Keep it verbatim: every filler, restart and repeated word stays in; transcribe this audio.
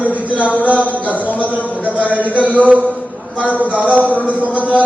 ఇచ్చినా కూడా గత సంవత్సరం, గత ఎన్నికల్లో మనకు దాదాపు రెండు సంవత్సరాలు.